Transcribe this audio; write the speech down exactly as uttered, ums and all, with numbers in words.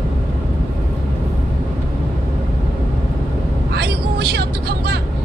아이고, 희업도 건강.